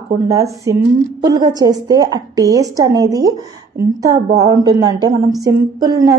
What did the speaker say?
కాకుండా సింపుల్గా చేస్తే ఆ టేస్ట్ అనేది ఎంత బాగుంటుందంటే మనం సింపుల్నెస్.